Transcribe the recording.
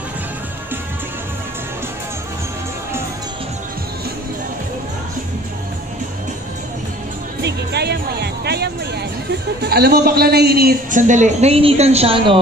Sige, kaya mo yan. Kaya mo yan. Alam mo, bakla, nainit. Sandali. Nainitan siya, no?